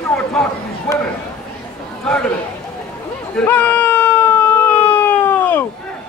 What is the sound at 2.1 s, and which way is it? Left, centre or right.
Speech, centre.